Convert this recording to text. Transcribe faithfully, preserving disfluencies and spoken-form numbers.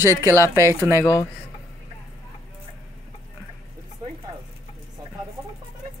Jeito que ele aperta o negócio. Eles estão em casa. Só tá demorando pra aparecer.